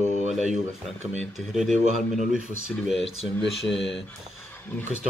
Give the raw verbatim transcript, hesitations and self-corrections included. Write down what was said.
La Juve, francamente. Credevo che almeno lui fosse diverso, invece in questo